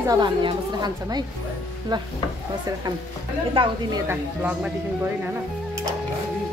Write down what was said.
अब हामी यहाँ बसेर खान्छौँ है। ल बसेर खाऊँ। यता आऊ तिमी, यता भ्लगमा देखिनु पऱ्यो नि होइन।